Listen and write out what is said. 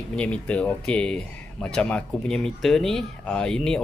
Punya meter. Okey, macam aku punya meter ni, ini.